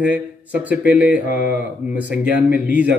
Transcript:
है सबसे पहले संज्ञान में ली जाती।